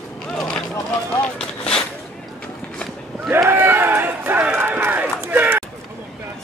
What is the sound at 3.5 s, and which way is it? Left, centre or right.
Run, right.